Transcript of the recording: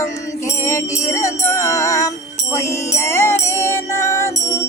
கேட்டிருந்தோம் பொய்யனே நான்.